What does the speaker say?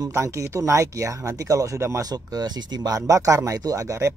tangki itu naik ya. Nanti kalau sudah masuk ke sistem bahan bakar, nah itu agak repot.